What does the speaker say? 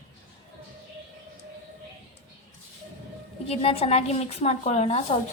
ಈಗ ಇದನ್ನ ಚೆನ್ನಾಗಿ ಮಿಕ್ಸ್ ಮಾಡ್ಕೊಳ್ಳೋಣ ಸ್ವಲ್ಪ.